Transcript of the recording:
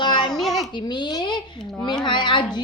मी आहे की मी आहे आजी.